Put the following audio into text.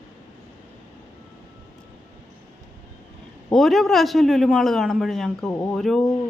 ഓരോ പ്രാവശ്യം ലുലുമാൾ കാണുമ്പോഴും ഞങ്ങൾക്ക് ഓരോ